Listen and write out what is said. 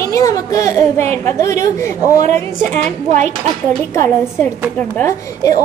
ഇനി നമുക്ക് വേണ്ടത് ഒരു orange and white acrylic colours എടുത്തിട്ടുണ്ട്.